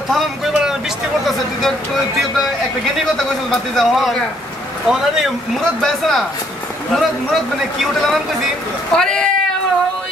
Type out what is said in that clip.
থাম কইবার বৃষ্টি পড়তেছে, তুই তো একটা গেনি কথা কইছিস বাতি যাও। হন আরে মুরাদ ভাই আছে না, মুরাদ মানে কি হোটেলের নাম কইছি? আরে।